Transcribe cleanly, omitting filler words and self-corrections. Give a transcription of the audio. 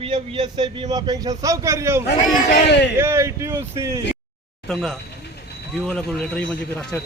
PF ESI బీమా pension సౌకర్యం AITUC. మొత్తంగా డిఓలకు లెటర్ ఇవ్వమని చెప్పి రాష్ట్ర.